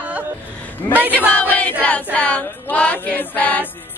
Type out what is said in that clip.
Making my way downtown, walking fast.